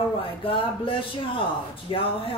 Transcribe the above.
All right. God bless your hearts. Y'all have.